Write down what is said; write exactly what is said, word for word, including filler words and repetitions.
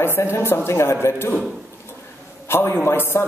I sent him something I had read too. How are you, my son?